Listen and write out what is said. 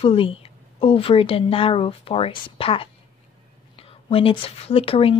Over the narrow forest path, when its flickering